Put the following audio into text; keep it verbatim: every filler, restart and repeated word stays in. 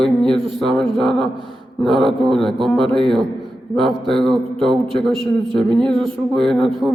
I mnie zostałaś dana na ratunek. O Maryjo, zbaw tego, kto ucieka się do Ciebie. Nie zasługuje na Twą.